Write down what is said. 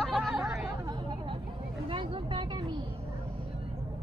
You guys look back at me.